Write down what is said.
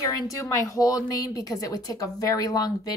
Here and do my whole name because it would take a very long video.